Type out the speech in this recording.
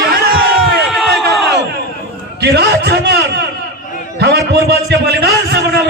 कि राज्य हमार पूर्वज के बलिदान से बनल।